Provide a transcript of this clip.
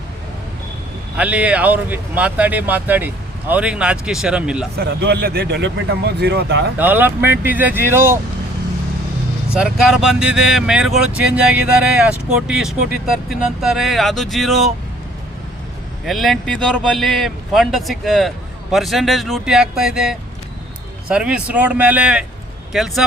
ಅಲ್ಲಿ ಅವ್ರು ಮಾತಾಡಿ ಮಾತಾಡಿ ಅವ್ರಿಗೆ ನಾಚಿಕೆ ಶರಮ್ ಇಲ್ಲ. ಸರ್, ಅದು ಅಲ್ಲದೆ ಡೆವಲಪ್ಮೆಂಟ್ ಅಂಬೋದು ಝೀರೋ ಅದ. Development is a zero. ಸರ್ಕಾರ ಬಂದಿದೆ, ಮೇಯರ್ಗಳು ಚೇಂಜ್ ಆಗಿದ್ದಾರೆ, ಅಷ್ಟು ಕೋಟಿ ಇಷ್ಟು ಕೋಟಿ ತರ್ತೀನಂತಾರೆ, ಅದು ಜೀರೋ. ಎಲ್ಎನ್ಟಿದವ್ರ ಬಲ್ಲಿ ಫಂಡ್ ಪರ್ಸೆಂಟೇಜ್ ಲೂಟಿ ಆಗ್ತಾ ಇದೆ. ಸರ್ವಿಸ್ ರೋಡ್ ಮೇಲೆ ಕೆಲಸ.